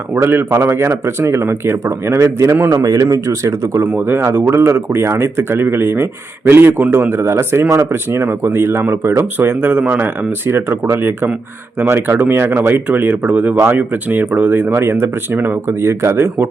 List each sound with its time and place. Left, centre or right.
0.2 s a man's voice: right
3.8 s speech: right